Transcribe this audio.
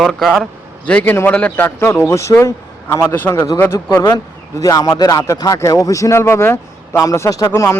দরকার যে কোনো মডেলের ট্রাক্টর অবশ্যই আমাদের সঙ্গে যোগাযোগ করবেন। যদি আমাদের হাতে থাকে অফিসিয়ালভাবে, তো আমরা চেষ্টা করবো।